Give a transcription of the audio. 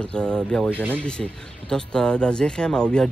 درته بیا وایي که نه داسې تاسو ته دا ځای ښیم او بیا.